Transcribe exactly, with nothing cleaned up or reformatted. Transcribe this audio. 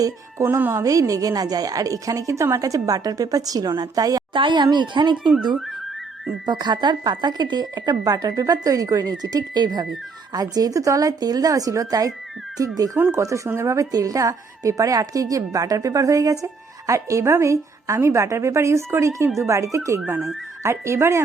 কোনোভাবেই লেগে না যায়। আর এখানে কিন্তু আমার কাছে বাটার পেপার ছিল না, তাই তাই আমি এখানে কিন্তু খাতার পাতা কেটে একটা বাটার পেপার তৈরি করে নিয়েছি ঠিক এইভাবে। আর যেহেতু তলায় তেল দেওয়া ছিল, তাই ঠিক দেখুন কত সুন্দরভাবে তেলটা পেপারে আটকে গিয়ে বাটার পেপার হয়ে গেছে। আর এভাবেই আমি butter paper use করি কিন্তু বাড়িতে কেক বানাই। আর এবারে।